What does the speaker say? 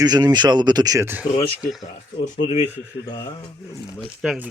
Вже не мішало би точити. Трошки так. От подивися сюди. Майстерню.